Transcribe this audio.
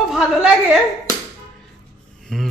ভালো লাগে।